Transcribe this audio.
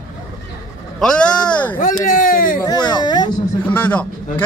خويا حمادة.